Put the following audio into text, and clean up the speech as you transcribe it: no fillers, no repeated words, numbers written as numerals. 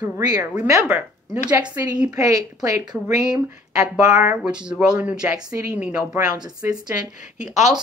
Career. Remember, New Jack City, he played Kareem Akbar, which is the role in New Jack City, Nino Brown's assistant. He also